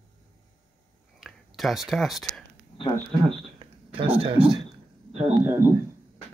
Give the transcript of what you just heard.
Test, test. Test, test. Test, test. Test, test.